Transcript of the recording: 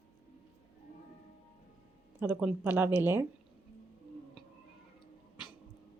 ಅದಕ್ಕೊಂದು ಪಲಾವ್ ಎಲೆ.